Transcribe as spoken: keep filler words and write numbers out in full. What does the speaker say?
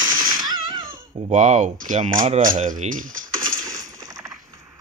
वाह क्या मार रहा है भाई।